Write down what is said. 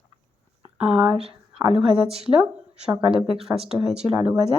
আর আলু ভাজা ছিল, সকালে ব্রেকফাস্টে হয়েছিল আলু ভাজা।